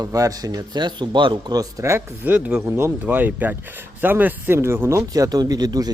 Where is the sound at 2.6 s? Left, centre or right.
Right.